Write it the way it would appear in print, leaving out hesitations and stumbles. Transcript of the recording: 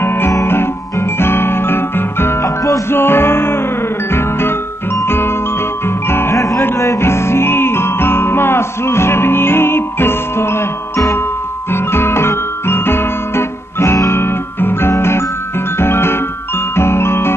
A pozor, hned vedle visí má služební pistole.